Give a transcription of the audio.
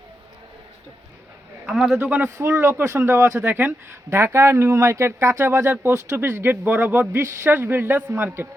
আমাদের দোকানে ফুল লোকেশন দেওয়া আছে, দেখেন, ঢাকা নিউ মার্কেট, কাঁচা বাজার post office gate বরাবর বিশ্বাস বিল্ডার্স মার্কেট।